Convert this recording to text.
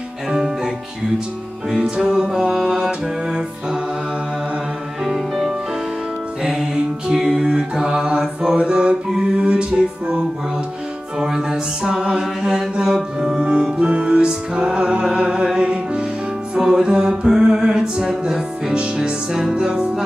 And the cute little butterfly. Thank you, God, for the beautiful world, for the sun and the blue, blue sky, for the birds and the fishes and the